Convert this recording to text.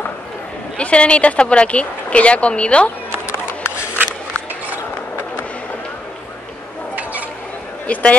Y Serenita está por aquí, que ya ha comido. Y está ya.